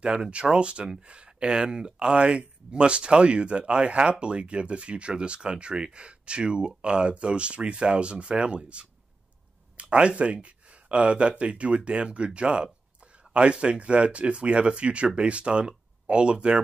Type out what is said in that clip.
down in Charleston, and I must tell you that I happily give the future of this country to those 3,000 families. I think that they do a damn good job. I think that if we have a future based on all of their